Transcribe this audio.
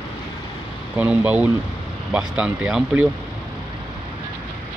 Con un baúl bastante amplio.